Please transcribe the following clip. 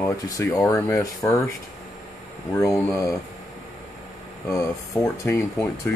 I'll let you see RMS first. We're on 14.2